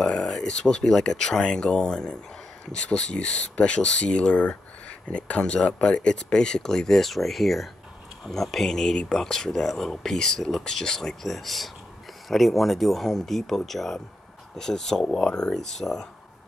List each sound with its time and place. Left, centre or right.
0.0 s speech: centre
11.2 s speech: centre